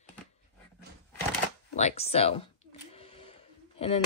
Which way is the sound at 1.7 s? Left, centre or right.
Centre.